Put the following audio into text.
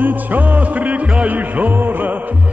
Течет река Ижора.